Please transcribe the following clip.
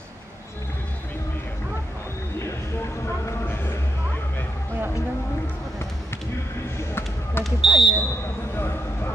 O ja idę. Jakie fajne.